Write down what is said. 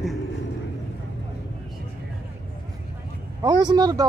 Oh, there's another dog.